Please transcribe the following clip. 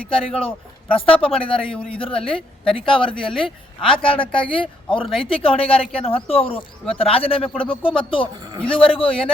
ಅಧಿಕಾರಿಗಳು ಪ್ರಸ್ತಾಪ ಮಾಡಿದ್ದಾರೆ ಇವರು ಇದರಲ್ಲಿ ತನಿಖಾ ವರದಿಯಲ್ಲಿ. ಆ ಕಾರಣಕ್ಕಾಗಿ ಅವರು ನೈತಿಕ ಹೊಣೆಗಾರಿಕೆಯನ್ನು ಹೊತ್ತು ಅವರು ಇವತ್ತು ರಾಜೀನಾಮೆ ಕೊಡಬೇಕು ಮತ್ತು ಇದುವರೆಗೂ ಏನೇ.